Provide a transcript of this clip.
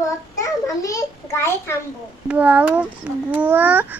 আমি গায়ে থামবো। বড়।